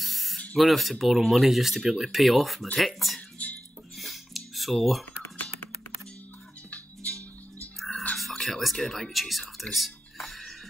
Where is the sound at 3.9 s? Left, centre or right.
Centre.